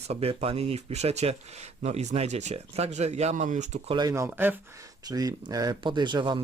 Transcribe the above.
Sobie Panini wpiszecie, no i znajdziecie. Także ja mam już tu kolejną F, czyli podejrzewam,